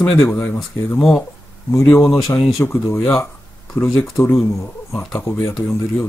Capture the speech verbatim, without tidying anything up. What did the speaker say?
つめでございますけれども、無料の社員食堂やプロジェクトルームを、まあ、タコ部屋と呼んでいるよう。